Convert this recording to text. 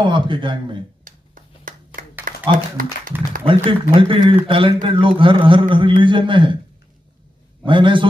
आपके गैंग में। आप multi multi talented लोग हर हर रिलीजन में है। मैं नहीं।